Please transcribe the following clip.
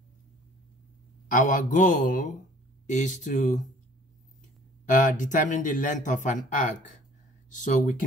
Our goal is to determine the length of an arc so we can